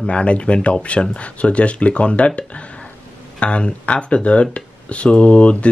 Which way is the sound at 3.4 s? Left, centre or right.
Left.